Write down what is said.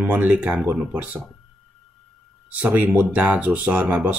मनले काम गर्नुपर्छ। सबै मुद्दा जो सहरमा।